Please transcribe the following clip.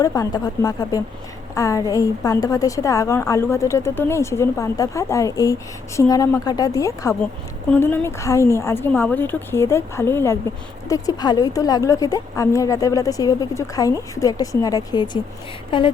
করে পান্তা ভাত মাখাবে। আর এই পান্তা ভাতের সাথে, কারণ আলু ভাতেটা তো নেই, সেজন্য পান্তা ভাত আর এই সিঙ্গারা মাখাটা দিয়ে খাবো। কোনোদিন আমি খাইনি, আজকে মা বলছে একটু খেয়ে দেখ ভালোই লাগবে। দেখছি ভালোই তো লাগলো খেতে। আমি আর রাতের বেলাতে সেইভাবে কিছু খাইনি, শুধু একটা সিঙ্গারা খেয়েছি। তাহলে।